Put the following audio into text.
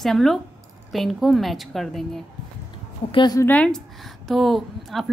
से हम लोग पेन को मैच कर देंगे। ओके स्टूडेंट्स, तो आप।